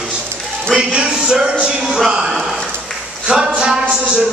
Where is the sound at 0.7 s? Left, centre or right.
Centre.